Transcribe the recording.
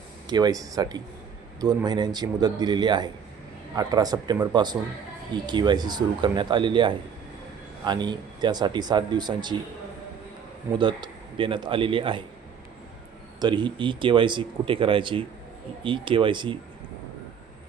KYCसाठी 2 महिन्यांची मुदत दिलेली आहे. 18 सप्टेंबरपासून eKYC सुरू करण्यात आलेली आहे आणि त्यासाठी 7 दिवसांची मुदत देण्यात आलेली आहे. तर ही eKYC कुठे करायची? eKYC.